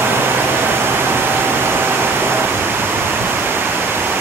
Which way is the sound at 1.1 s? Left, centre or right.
Right.